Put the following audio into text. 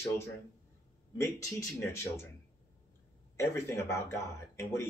Children, teaching their children everything about God and what he